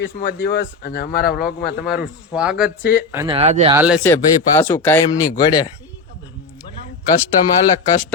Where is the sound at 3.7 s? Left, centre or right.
Centre.